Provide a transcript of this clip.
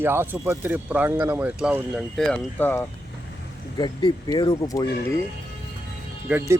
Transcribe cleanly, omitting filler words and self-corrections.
ఈ ఆసుపత్రి ప్రాంగణం ఎట్లా ఉందంటే అంతా గడ్డి పేరుకుపోయింది. గడ్డి.